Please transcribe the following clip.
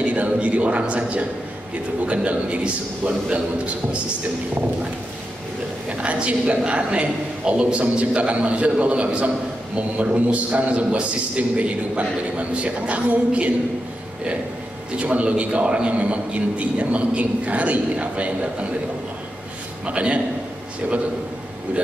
Di dalam diri orang saja, gitu, bukan dalam diri sebuah, dalam bentuk sebuah sistem kehidupan. Gitu. Kan ajib kan, aneh. Allah bisa menciptakan manusia, tapi Allah nggak bisa merumuskan sebuah sistem kehidupan bagi manusia. Kan nggak mungkin. Ya. Itu cuma logika orang yang memang intinya mengingkari apa yang datang dari Allah. Makanya siapa tuh?